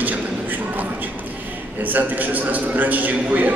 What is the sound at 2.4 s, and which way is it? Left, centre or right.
A man's voice, right.